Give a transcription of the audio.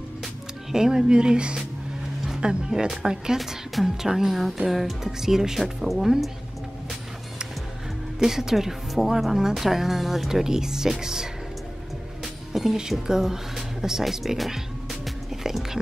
Hey my beauties, I'm here at Arket. I'm trying out their tuxedo shirt for women. This is 34, but I'm gonna try on another 36. I think I should go a size bigger. I think.